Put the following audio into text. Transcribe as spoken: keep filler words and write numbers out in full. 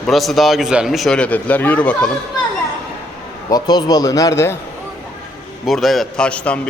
Burası daha güzelmiş, öyle dediler. Yürü bakalım. Vatoz balığı nerede? Burada, evet, taştan bir